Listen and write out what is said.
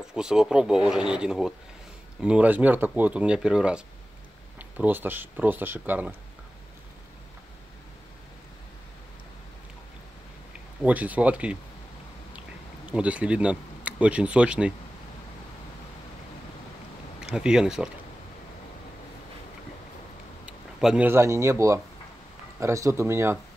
Вкус его пробовал уже не один год. Ну, размер такой вот у меня первый раз. Просто, просто шикарно. Очень сладкий. Вот если видно, очень сочный. Офигенный сорт. Подмерзаний не было. Растет у меня.